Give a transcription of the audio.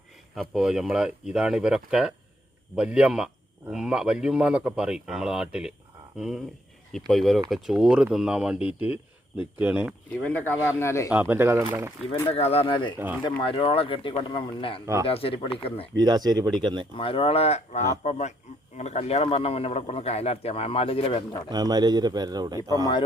അപ്പോൾ നമ്മളെ ഇതാണ് ഇവരൊക്കെ വല്യമ്മ, ഉമ്മ, വല്യുമ്മ എന്നൊക്കെ പറയും നമ്മളെ നാട്ടിൽ. ഇപ്പോൾ ഇവരൊക്കെ ചോറ് തിന്നാൻ വേണ്ടിയിട്ട് നിൽക്കുകയാണ്. ഇവന്റെ കഥ പറഞ്ഞാലേ, അപ്പം എന്റെ കഥ എന്താണ്? ഇവന്റെ കഥ പറഞ്ഞാലേ, എന്റെ മരോളെ കെട്ടിക്കൊണ്ടിരുന്ന മുന്നേ വീരാശ്ശേരി പഠിക്കുന്നേ. വീരാശ്ശേരി പഠിക്കുന്നത്. മരോളെ വാപ്പ ഇങ്ങനെ കല്യാണം പറഞ്ഞ മുന്നേ ഇവിടെ കൊണ്ട് കയലർത്തിയ മാമാലേജിലെ പേരുണ്ട് അവിടെ. മാലേജിയുടെ പേരുടെ അവിടെ. ഇപ്പൊ.